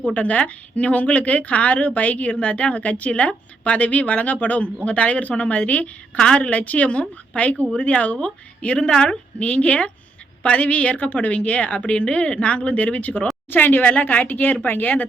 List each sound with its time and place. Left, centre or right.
0.0 s a woman's voice: left
6.1 s a woman's voice: left
6.5 s a woman's voice: left
9.4 s a woman's voice: left
13.5 s speech: left